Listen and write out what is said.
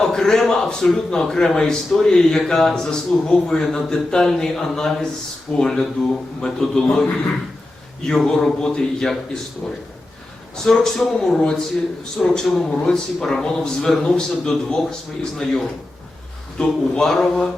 Окрема, абсолютно окрема історія, яка заслуговує на детальний аналіз з погляду методології його роботи як історика. В 47-му році Парамонов звернувся до двох своїх знайомих, до Уварова.